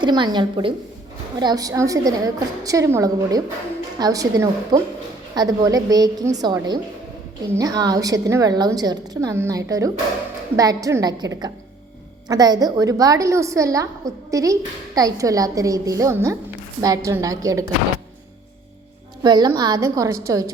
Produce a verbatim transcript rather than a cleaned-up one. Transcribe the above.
ഇത്തിരി മഞ്ഞൾപ്പൊടിയും ഒരാവശ്യ ആവശ്യത്തിന് കുറച്ചൊരു മുളക് പൊടിയും ആവശ്യത്തിന് ഉപ്പും അതുപോലെ ബേക്കിംഗ് സോഡയും പിന്നെ ആവശ്യത്തിന് വെള്ളവും ചേർത്തിട്ട് നന്നായിട്ടൊരു ബാറ്റർ ഉണ്ടാക്കിയെടുക്കാം. അതായത് ഒരുപാട് ലൂസും അല്ല, ഒത്തിരി ടൈറ്റും അല്ലാത്ത രീതിയിൽ ഒന്ന് ബാറ്റർ ഉണ്ടാക്കിയെടുക്കാം. വെള്ളം ആദ്യം കുറച്ച് ഒഴിച്ച്.